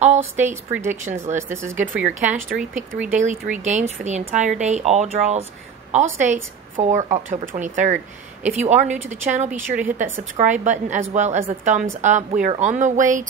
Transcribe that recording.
All States Predictions List. This is good for your cash 3, pick 3, daily 3 games for the entire day, all draws, all states for October 23rd. If you are new to the channel, be sure to hit that subscribe button as well as the thumbs up. We are on the way